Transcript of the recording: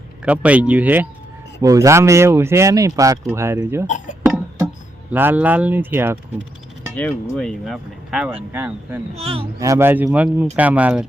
કપાઈ ગયું છે, બહુ જામે એવું છે નહીં, પાકું સારું જો, લાલ લાલ નથી આખું. એવું હોય, આપણે ખાવાનું કામ છે ને. આ બાજુ મગનું કામ હાલે.